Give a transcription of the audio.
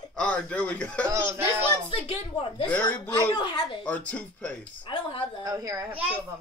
All right, there we go. Oh, no. This one's the good one. This one, Berry blue I don't have it. Or toothpaste. I don't have that. Oh, here, I have two of them.